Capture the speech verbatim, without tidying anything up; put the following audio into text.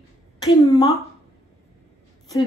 قمة. في.